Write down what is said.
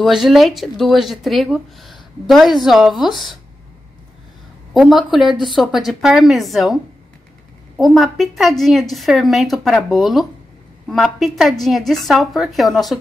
2 de leite, 2 de trigo, 2 ovos, uma colher de sopa de parmesão, uma pitadinha de fermento para bolo, uma pitadinha de sal, porque o nosso